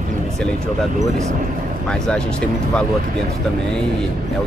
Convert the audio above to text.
Excelentes jogadores, mas a gente tem muito valor aqui dentro também e é o